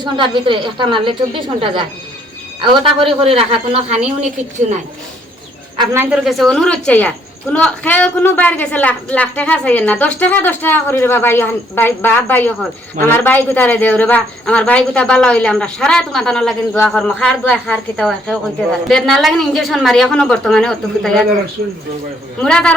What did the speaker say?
ঘন্টার ভিতরে একটা মারলে 24 ঘন্টা যায়। আর ওটা করে করে রাখা, কোনো খানি উনি কিচ্ছু নাই। আপনাদের কাছে অনুরোধ চাই, আর কোনো খেয়ে কোনো বাইর গেছে লাখ লাখ টাকা চাই না, 10 টাকা 10 টাকা করে রে বা ভাই, বাপ ভাই হল আমার ভাই গুতারে দেও রে বা, আমার ভাই গুতা বালা হইলে আমরা সারা তোমার তানোর লাগিন দোয়া কর্ম, খার দোয়া খার কিতা হয় কেউ কইতে পারে। বেদনার লাগিন ইঞ্জেকশন মারি এখনো বর্তমানে অত ফুটাইয়া মুরাদার।